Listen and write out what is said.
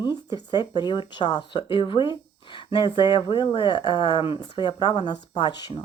Місті в цей період часу, і ви не заявили своє право на спадщину.